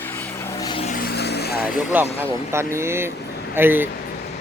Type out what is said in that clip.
ยกล่องครับผมตอนนี้ไอ